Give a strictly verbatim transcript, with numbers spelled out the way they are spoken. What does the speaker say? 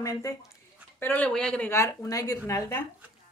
Pero le voy a agregar una guirnalda.